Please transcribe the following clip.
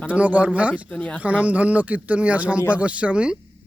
গর্ভা স্বনামধন্য কীর্তনিয়া শম্পা গোস্বামী।